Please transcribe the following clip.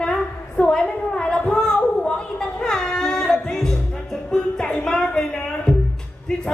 นะ สวยไม่เท่าไหร่แล้วพ่อหวงอีกต่างหาก และที่สำคัญฉันปลื้มใจมากเลยนะ ที่ฉัน